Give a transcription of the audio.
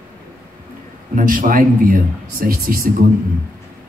Und dann schweigen wir 60 Sekunden.